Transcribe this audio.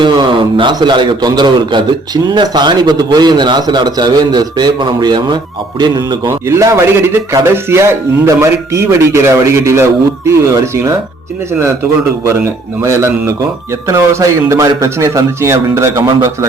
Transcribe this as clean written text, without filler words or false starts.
நாசில் அடைக்கிற தொந்தரவு இருக்காது. சின்ன சாணி பத்து போய் இந்த நாசில் அடைச்சாவே இந்த ஸ்ப்ரே பண்ண முடியாம அப்படியே நின்னுக்கும். எல்லாம் வடிகட்டிட்டு கடைசியா இந்த மாதிரி டீ வடிக்கிற வடிகட்டியில ஊத்தி வடிச்சீங்கன்னா சின்ன சின்ன துகள் இருக்கு பாருங்க, இந்த மாதிரி எல்லாம் நின்னுக்கும். எத்தனை விவசாயி இந்த மாதிரி பிரச்சனையை சந்திச்சீங்க அப்படின்றத கமெண்ட் பாக்ஸ்ல.